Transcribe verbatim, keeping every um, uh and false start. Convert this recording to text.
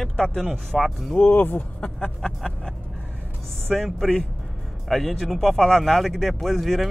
Sempre tá tendo um fato novo. Sempre a gente não pode falar nada que depois vira.